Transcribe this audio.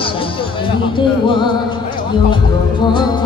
你对我有多么。